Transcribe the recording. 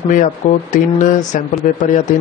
में आपको 3 sample paper या 3